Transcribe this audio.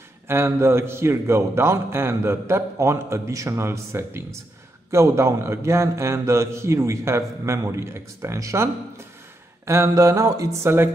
And here go down and tap on additional settings. Go down again, and here we have memory extension. And now it's